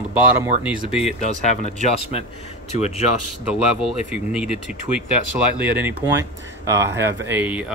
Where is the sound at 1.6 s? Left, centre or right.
Left.